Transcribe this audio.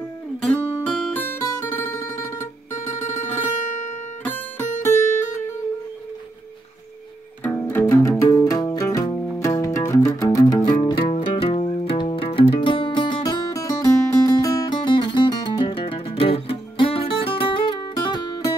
(no speech)